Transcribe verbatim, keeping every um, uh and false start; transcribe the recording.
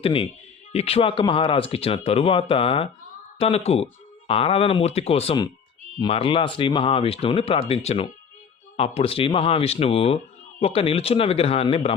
మూర్తిని ఇక్ష్వాక మహారాజుకిచ్చిన తరువాత తనకు ఆరాధన మూర్తి కోసం మరలా శ్రీ మహావిష్ణువుని ప్రార్థించెను. అప్పుడు శ్రీ మహావిష్ణువు ఒక నిలుచున్న విగ్రహాన్ని బ్రహ్మ.